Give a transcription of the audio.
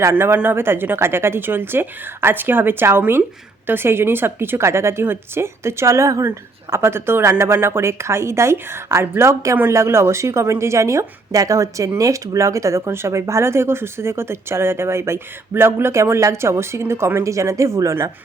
রান্নাবান্না হবে, তার জন্য কাটাকাটি চলছে। আজকে হবে চাউমিন, তো সেই জন্যই সব কিছু কাটাকাটি হচ্ছে। তো চলো এখন আপাতত রান্নাবান্না করে খাই দাই। আর ব্লগ কেমন লাগলো অবশ্যই কমেন্টে জানিও। দেখা হচ্ছে নেক্সট ব্লগে, ততক্ষণ সবাই ভালো থেকো, সুস্থ থেকো। তো চলো tata, bye bye. ব্লগগুলো কেমন লাগছে অবশ্যই কিন্তু কমেন্টে জানাতে ভুলো না।